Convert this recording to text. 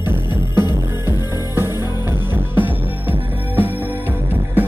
(no speech)